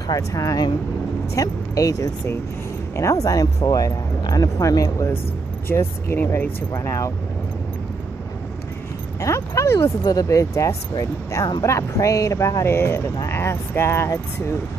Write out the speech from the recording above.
Part-time temp agency, and I was unemployed. Unemployment was just getting ready to run out. And I probably was a little bit desperate, but I prayed about it, and I asked God to